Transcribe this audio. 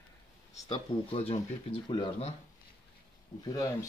Стопу кладем перпендикулярно. Упираемся.